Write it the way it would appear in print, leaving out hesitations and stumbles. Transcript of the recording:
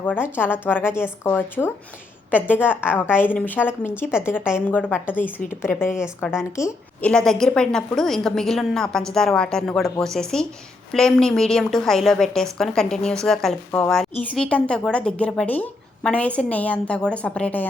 కూడా చాలా త్వరగా చేసుకోవచ్చు. పెద్దగా ఒక 5 నిమిషాలకు మించి పెద్దగా టైం కూడా పట్టదు ఈ స్వీట్ ప్రిపేర్ చేసుకోవడానికి. ఇలా దగ్గర పడినప్పుడు ఇంకా మిగిలిన పంచదార వాటర్ను కూడా పోసేసి ఫ్లేమ్ని మీడియం టు హైలో పెట్టేసుకొని కంటిన్యూస్గా కలుపుకోవాలి. ఈ స్వీట్ అంతా కూడా దగ్గర పడి మనం వేసిన నెయ్యి అంతా కూడా సపరేట్.